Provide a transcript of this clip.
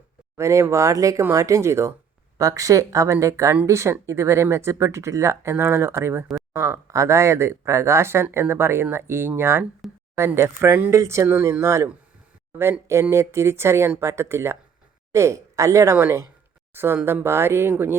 അവനെ വാർഡിലേക്ക് മാറ്റുകയും ചെയ്തോ? പക്ഷേ അവന്റെ കണ്ടീഷൻ ഇതുവരെ മെച്ചപ്പെട്ടിട്ടില്ല എന്നാണല്ലോ അറിവ്. ആ, അതായത് പ്രകാശൻ എന്ന് പറയുന്ന ഈ ഞാൻ അവന്റെ ഫ്രണ്ടിൽ ചെന്ന് നിന്നാലും അവൻ എന്നെ തിരിച്ചറിയാൻ പറ്റത്തില്ല, അല്ലേ? അല്ലേടാ മോനെ? സ്വന്തം ഭാര്യയും കുഞ്ഞിനെയും.